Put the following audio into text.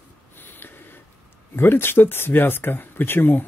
Говорит, что это связка. Почему?